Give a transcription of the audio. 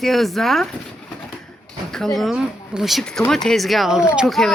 Yağız'a bakalım bulaşık yıkama tezgahı aldık. Çok.